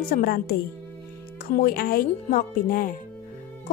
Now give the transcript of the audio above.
សម្រានទេក្មួយឯងមកពីណា?